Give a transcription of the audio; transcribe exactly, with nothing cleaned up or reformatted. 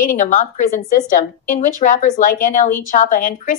A mock prison system, in which rappers like N L E Choppa and Chris.